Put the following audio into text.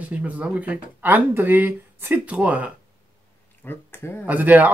Ich nicht mehr zusammengekriegt. André Citroën. Okay. Also der